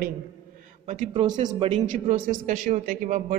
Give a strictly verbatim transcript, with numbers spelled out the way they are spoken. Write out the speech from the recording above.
मग ती process, बडिंगची process कशी होते किंवा बड.